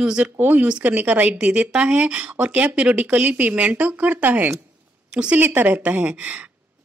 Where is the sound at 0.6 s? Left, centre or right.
Right.